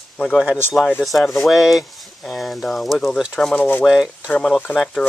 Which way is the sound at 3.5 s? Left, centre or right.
Left.